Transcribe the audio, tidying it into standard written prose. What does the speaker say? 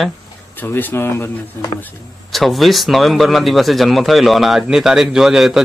26 નવેમ્બરના જન્મ છે. 26 નવેમ્બરના દિવસે જન્મ થયેલો અને આજની તારીખ જોવા જઈએ તો.